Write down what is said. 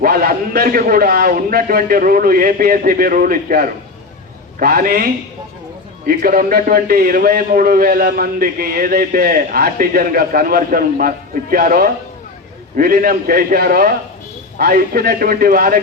వాళ్ళందరికీ కూడా ఉన్నటువంటి రూలు ఏపీఎస్ఈబీ రూల్ ఇచ్చారు. కానీ ఇక్కడ ఉన్నటువంటి 23,000 మందికి ఏదైతే ఆర్టిజన్ గా కన్వర్షన్ ఇచ్చారో, విలీనం చేశారో, ఆ ఇచ్చినటువంటి వారికి.